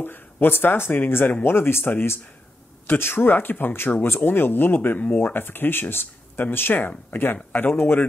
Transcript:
What's fascinating is that in one of these studies, the true acupuncture was only a little bit more efficacious than the sham. Again, I don't know what it